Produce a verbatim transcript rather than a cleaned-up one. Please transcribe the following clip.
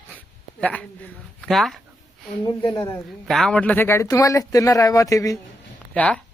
का? का? आणून देणार आहे. का म्हटलं, ते गाडी तुम्हालाच देणार आहे बा ते बी. हा.